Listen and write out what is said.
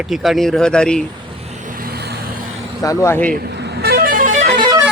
ठिकाणी रहदारी चालू आहे.